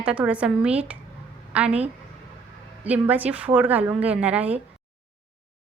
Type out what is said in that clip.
आता थोडंसं मीठ आणि लिंबाची फोड घालून घेणार आहे.